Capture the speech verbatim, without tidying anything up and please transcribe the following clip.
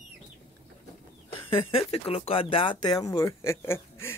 Você colocou a data, é, amor?